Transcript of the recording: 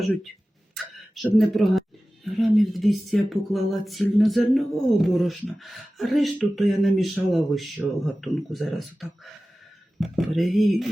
Кажуть, щоб не прогадати. Грамів 200 я поклала цільнозернового борошна, а решту то я намішала вищого гатунку. Зараз отак перевію.